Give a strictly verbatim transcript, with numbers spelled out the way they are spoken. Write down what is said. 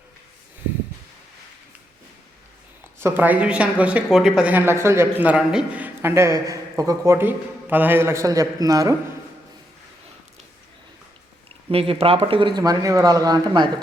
So praise విషయానికి వస్తే కోటి పదిహేను లక్షలు చెప్తున్నారండి. అంటే ఒక కోటి పదహైదు లక్షలు చెప్తున్నారు. మీకు ఈ ప్రాపర్టీ గురించి మరిన్ని వివరాలు కావాలంటే మా యొక్క.